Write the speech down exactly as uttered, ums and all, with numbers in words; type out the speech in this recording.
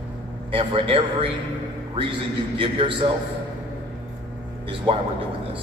And for every reason you give yourself is why we're doing this.